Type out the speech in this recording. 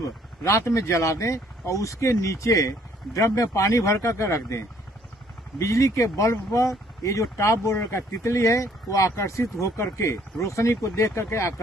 रात में जला दें और उसके नीचे ड्रम में पानी भर कर रख दें। बिजली के बल्ब पर ये जो टॉप बोरर का तितली है वो आकर्षित होकर के रोशनी को देख करके।